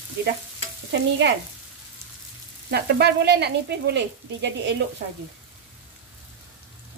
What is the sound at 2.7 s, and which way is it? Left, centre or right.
Speech, right.